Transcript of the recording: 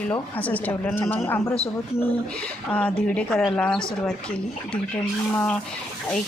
असंच ठेवलं. आणि मग आंबरसोबत मी धिरडे करायला सुरुवात केली. धिरडे मग एक.